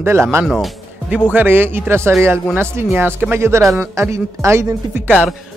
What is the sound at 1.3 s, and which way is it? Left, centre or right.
Speech, right.